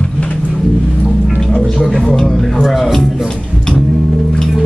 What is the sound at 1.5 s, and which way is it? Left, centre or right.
Music, left.